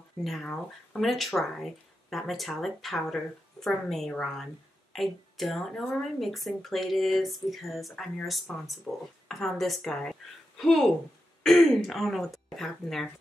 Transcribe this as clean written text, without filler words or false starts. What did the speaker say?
Now I'm gonna try that metallic powder from Mehron. I don't know where my mixing plate is because I'm irresponsible. I found this guy. Who? I don't know what the happened there.